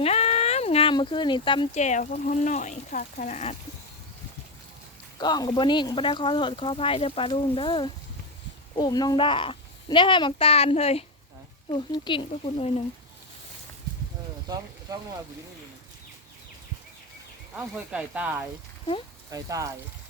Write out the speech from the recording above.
งามงามเมื่อคืนนี่ตำแจ่วผักหอมหน่อยค่ะขนาด กล้องกับบนิ่งบ่ได้ขอโทษขออภัยเด้อป้าลุงเด้อ อุ้มน้องด้าได้ให้หมักตาลเลย โอ้มันกิ่งไปพุ่นหน่อยหนึ่ง เออสองหน่วยผู้ที่นี่ เอ้าเคยไก่ตาย หึ ไก่ตาย